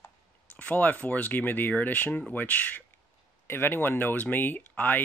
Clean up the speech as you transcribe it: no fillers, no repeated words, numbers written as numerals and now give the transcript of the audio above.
Fallout 4's Game of the Year edition, which, if anyone knows me, I